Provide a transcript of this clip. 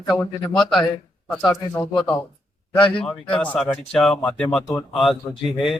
वतीने मत आहे असं आम्ही नोंदवत आहोत. जय हिंद, जय महाविकास महाराष्ट्र. आघाडीच्या माध्यमातून आज रोजी हे.